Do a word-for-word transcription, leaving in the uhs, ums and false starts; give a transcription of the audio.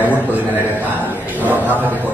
อาวุธปืนอะไรต่างๆเนี่ยเราบังคับให้ไปกด